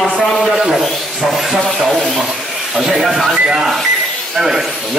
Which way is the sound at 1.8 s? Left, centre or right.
Centre.